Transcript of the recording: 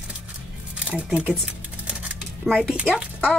I think it's might be, yep.